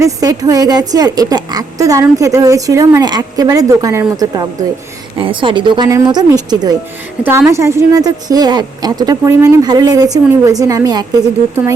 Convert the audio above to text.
Set হয়ে গেছে। আর এটা এত দারুণ খেতে হয়েছিল, মানে একেবারে দোকানের মতো টক দই, সরি দোকানের মতো মিষ্টি দই। তো আমার শাশুড়ি মা তো খেয়ে এতটা পরিমাণে ভালো লেগেছে, উনি বলছেন আমি 1 কেজি দুধ তোমায়।